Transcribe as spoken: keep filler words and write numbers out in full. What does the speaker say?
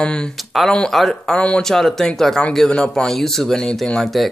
Um, I don't, I, I don't want y'all to think like I'm giving up on YouTube or anything like that.